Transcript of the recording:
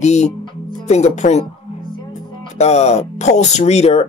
fingerprint pulse reader.